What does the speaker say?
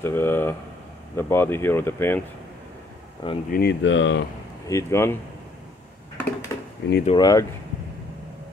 The body here with the paint, and you need the heat gun, you need a rag.